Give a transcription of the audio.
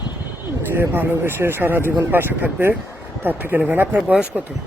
যে ভালোবেসে সারা জীবন পাশে থাকবে তার থেকে নেবেন। আপনার বয়স কত?